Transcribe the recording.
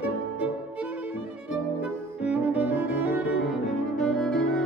(no speech)